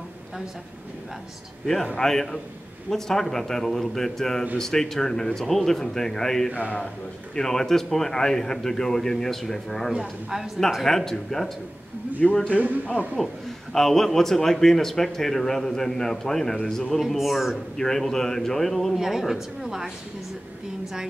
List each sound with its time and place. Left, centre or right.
2.0 s a man's voice: centre
9.9 s a woman's voice: centre
10.7 s a man's voice: centre
12.5 s a man's voice: right
13.2 s a man's voice: centre
17.0 s speech: centre
17.7 s a man's voice: centre
18.9 s a woman's voice: centre